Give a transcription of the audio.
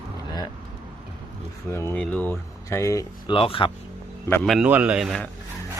นี่นะ มีเฟืองมีรูใช้ล้อขับ แบบแมนนวลเลยนะฮะ